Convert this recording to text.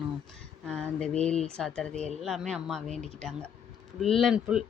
இந்த வேல் சாத்துறது எல்லாமே அம்மா வேண்டிக்கிட்டாங்க. Full and full.